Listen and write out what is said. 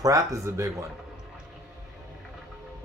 Crap is the big one.